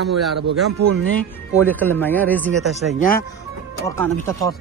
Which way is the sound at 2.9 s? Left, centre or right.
Left.